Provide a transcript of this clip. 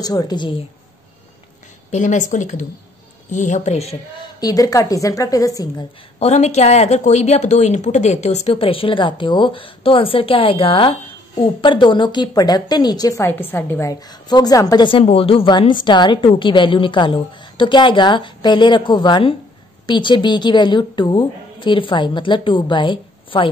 छोड़ के जी है, पहले मैं इसको लिख दूं, ये है ऑपरेशन, इधर कार्टेशियन प्रोडक्ट इधर सिंगल। और हमें क्या है, अगर कोई भी आप दो इनपुट देते हो उस पर ऑपरेशन लगाते हो तो आंसर क्या आएगा, ऊपर दोनों की प्रोडक्ट नीचे 5 के साथ divide. For example जैसे मैं बोल दूं 1 स्टार 2 की वैल्यू निकालो तो क्या आएगा, पहले रखो 1, पीछे b की वैल्यू 2, फिर 5, मतलब 2/5।